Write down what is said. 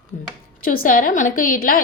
చూసారా, మనకు ఇట్లా.